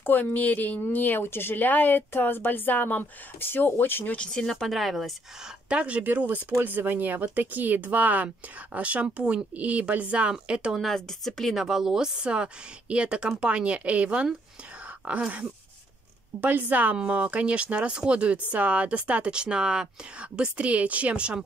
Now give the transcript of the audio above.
В коем мере не утяжеляет с бальзамом. Все очень-очень сильно понравилось. Также беру в использование вот такие два шампунь и бальзам. Это у нас Дисциплина волос, и это компания Avon. Бальзам, конечно, расходуется достаточно быстрее, чем шампунь.